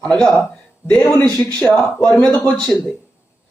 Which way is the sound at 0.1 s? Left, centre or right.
Centre.